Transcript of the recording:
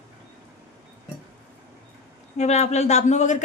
हे बघा, आपल्याला दाबणं वगैरे.